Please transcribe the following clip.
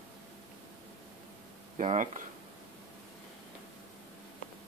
Так.